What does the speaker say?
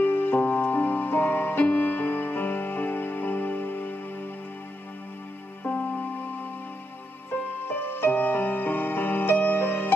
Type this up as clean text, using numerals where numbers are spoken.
(no speech)